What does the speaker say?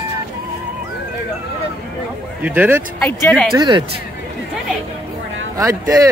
You did it? I did it. You did it. I did it. I did.